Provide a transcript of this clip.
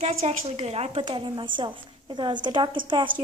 That's actually good. I put that in myself because the darkest past.